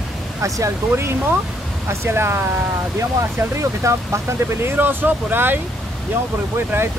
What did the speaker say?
Hacia el turismo, hacia la, digamos, hacia el río, que está bastante peligroso por ahí, digamos, porque puede traer.